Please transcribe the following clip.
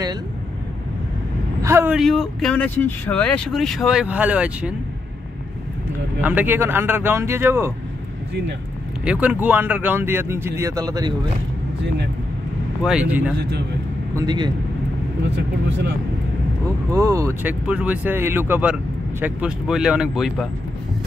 How are you? কেমন আছেন সবাই? আশা করি সবাই ভালো আছেন। আমরা কি এখন আন্ডারগ্রাউন্ড দিয়ে যাব? জি না। এখন গো আন্ডারগ্রাউন্ড দিয়ে, নিচে দিয়ে তাড়াতাড়ি হবে। জি না। ওয়াই জি না? যেতে হবে। কোন দিকে? কোনো চেকপোস্ট বসে না। ওহো, চেকপোস্ট বইছে। এই লোক আবার চেকপোস্ট বইলে অনেক বই পা।